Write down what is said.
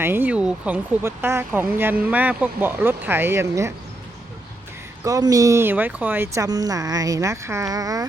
อยู่ของคูโบต้าของยันมาพวกเบาะรถไถอย่างเงี้ย ก็มีไว้คอยจำหน่ายนะคะ